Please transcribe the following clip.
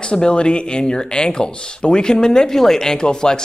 Flexibility in your ankles. But we can manipulate ankle flexibility.